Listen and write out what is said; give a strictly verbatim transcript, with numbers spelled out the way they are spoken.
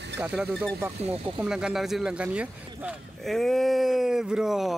Katla duto upak ngokokom langkan darji langkan ye. Eh bro.